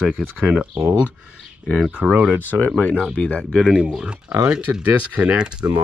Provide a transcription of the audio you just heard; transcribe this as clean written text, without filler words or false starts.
Like it's kind of old and corroded, so it might not be that good anymore. I like to disconnect them